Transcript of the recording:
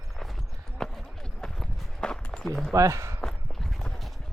Okay, sampai.